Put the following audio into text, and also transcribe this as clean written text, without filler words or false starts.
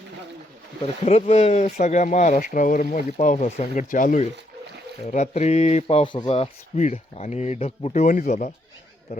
तर खरंच सगळ्या महाराष्ट्रावर म्हणजे पावसाचं संकट चालू आहे. रात्री पावसाचा स्पीड आणि ढगफुटीवाणीच होता. तर.